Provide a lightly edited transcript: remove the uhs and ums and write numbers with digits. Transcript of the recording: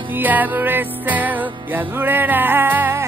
破れ捨てる破れない。